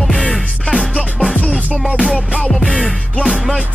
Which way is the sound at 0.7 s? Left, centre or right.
Centre.